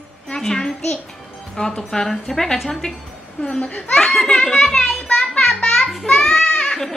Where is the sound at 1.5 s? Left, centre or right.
Centre.